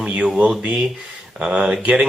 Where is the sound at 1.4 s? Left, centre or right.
Right.